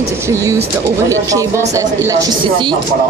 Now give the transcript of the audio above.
To use the overhead cables as electricity.